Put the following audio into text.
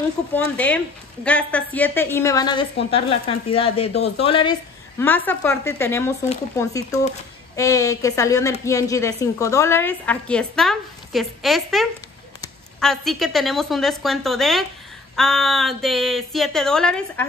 Un cupón de gasta 7 y me van a descontar la cantidad de $2. Más aparte tenemos un cuponcito que salió en el P&G de $5. Aquí está, que es este. Así que tenemos un descuento de $7.